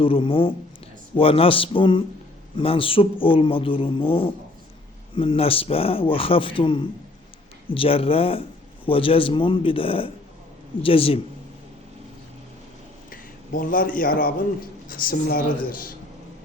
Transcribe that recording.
Durumu ve nasbun mensup olma durumu nesbe ve haftun cerre ve cezmun bir de cezim. Bunlar i'rabın kısımlarıdır.